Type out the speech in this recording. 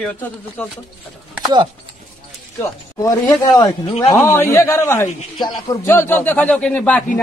चल चल चल चल। चल। चल। और ये घर है। हां, ये घर है। चल चल चल, देखा जाओ कि बाकी ना।